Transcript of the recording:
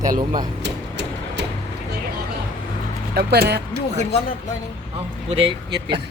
แต่หลุมอ่ะ แล้วเปิดนะ อยู่ขึ้นก่อนหน่อยนึง เอาผู้ใดเฮ็ดเป็น